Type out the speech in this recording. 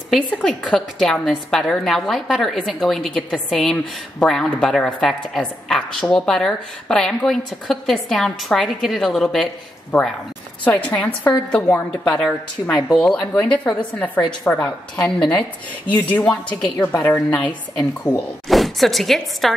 Basically cook down this butter. Now, light butter isn't going to get the same browned butter effect as actual butter, but I am going to cook this down, try to get it a little bit brown. So I transferred the warmed butter to my bowl. I'm going to throw this in the fridge for about 10 minutes. You do want to get your butter nice and cool. So to get started,